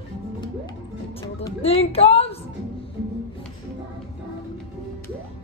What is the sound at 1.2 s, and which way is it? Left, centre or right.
Music, centre.